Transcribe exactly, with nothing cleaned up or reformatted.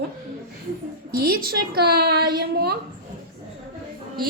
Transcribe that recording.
І чекаємо.